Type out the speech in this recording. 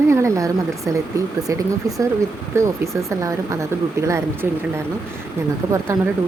ഞങ്ങളെല്ലാവരും മദ്രസയിലെത്തി. Presiding officer വിത്ത് officers എല്ലാവരും അതായത് ഡ്യൂട്ടികൾ ആരംഭിച്ച് കഴിഞ്ഞിട്ടുണ്ടായിരുന്നു. ഞങ്ങൾക്ക് പുറത്താണല്ലോ.